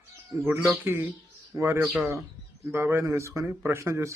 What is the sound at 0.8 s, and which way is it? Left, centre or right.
A man's voice, right.